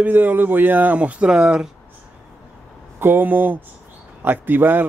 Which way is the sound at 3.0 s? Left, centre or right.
Right.